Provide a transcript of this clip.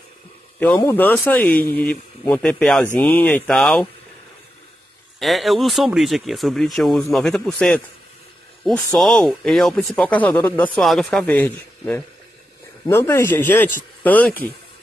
Tem uma mudança aí, uma TPAzinha e tal. Eu uso o Sunbrit aqui. O Sunbrit eu uso 90%. O sol, ele é o principal causador da sua água ficar verde, né? Não tem jeito, gente, tanque.